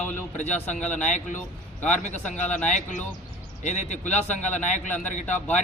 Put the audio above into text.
ప్రజా సంఘాల నాయకులు, కార్మిక సంఘాల నాయకులు, ఏదైతే కుల సంఘాల నాయకులు అందరికీ భారీ.